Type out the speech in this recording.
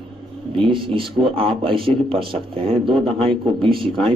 20, इसको आप ऐसे भी पढ़ सकते हैं, 2 दहाई को 20 इकाई।